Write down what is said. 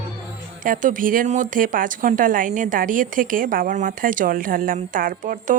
এত ভিড়ের মধ্যে 5 ঘন্টা লাইনে দাঁড়িয়ে থেকে বাবার মাথায় জল ঢাললাম। তারপর তো